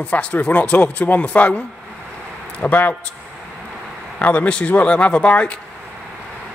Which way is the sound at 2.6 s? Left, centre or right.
Left.